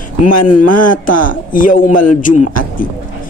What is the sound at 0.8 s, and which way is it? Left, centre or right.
Speech, left.